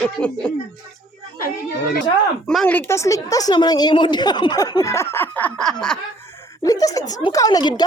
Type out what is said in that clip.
Mang, ligtas-ligtas naman ang imo diya, Mang. Ligtas-ligtas. Mukha na gyud ka.